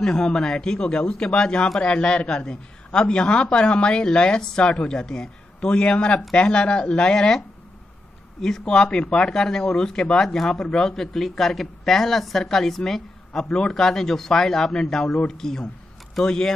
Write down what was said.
आपने होम बनाया, ठीक हो गया। उसके बाद यहाँ पर ऐड लेयर कर दें। अब यहाँ पर हमारे लेयर स्टार्ट हो जाते हैं। तो ये हमारा पहला लेयर है, इसको आप इंपोर्ट कर दें और उसके बाद यहाँ पर ब्राउज पे क्लिक करके पहला सर्कल इसमें अपलोड कर दें जो फाइल आपने डाउनलोड की हो। तो ये।